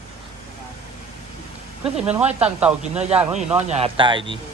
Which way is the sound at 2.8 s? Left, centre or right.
Centre.